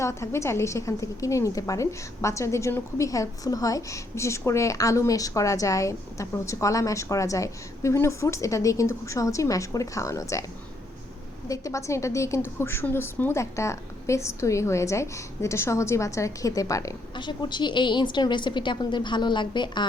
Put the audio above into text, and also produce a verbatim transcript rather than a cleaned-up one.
দেওয়া থাকবে, চাইলে সেখান থেকে কিনে নিতে পারেন। বাচ্চাদের জন্য খুবই হেল্পফুল হয়, বিশেষ করে আলু ম্যাশ করা যায়, তারপর হচ্ছে কলা ম্যাশ করা যায়, বিভিন্ন ফ্রুটস এটা দিয়ে কিন্তু খুব সহজেই ম্যাশ করে খাওয়ানো যায়। দেখতে পাচ্ছেন এটা দিয়ে কিন্তু খুব সুন্দর স্মুথ একটা পেস্ট তৈরি হয়ে যায়, যেটা সহজেই বাচ্চারা খেতে পারে। আশা করছি এই ইনস্ট্যান্ট রেসিপিটা আপনাদের ভালো লাগবে।